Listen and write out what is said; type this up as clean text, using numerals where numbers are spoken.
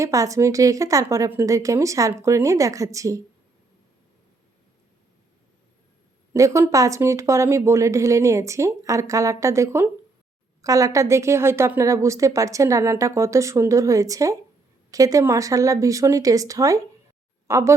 5 minute রেখে তারপরে আপনাদেরকে আমি সার্ভ করে নিয়ে দেখাচ্ছি। দেখুন, 5 মিনিট পর আমি বলে ঢেলে নিয়েছি। আর কালারটা দেখুন, কালারটা দেখে হয়তো আপনারা বুঝতে পারছেন রান্নাটা কত সুন্দর হয়েছে। খেতে মাশাআল্লাহ ভীষণই টেস্ট হয়।